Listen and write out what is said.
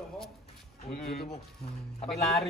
Tapi lari.